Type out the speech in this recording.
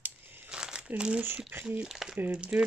Je me suis pris de